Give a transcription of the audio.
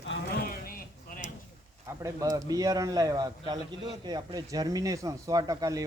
આપણે બિયારણ લાવ્યા, કાલે કીધું કે આપણે જર્મિનેશન 100% લેવાનું.